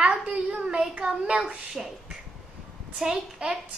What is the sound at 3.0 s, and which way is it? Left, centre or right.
Speech, centre.